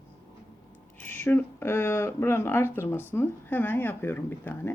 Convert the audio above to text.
Şu buranın arttırmasını hemen yapıyorum bir tane.